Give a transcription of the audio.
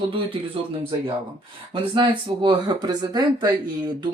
Аплодують ілюзорним заявам. Вони знають свого президента і думають.